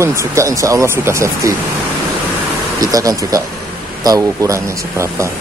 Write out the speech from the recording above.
Pun juga insya Allah sudah safety. Kita kan juga tahu ukurannya seberapa.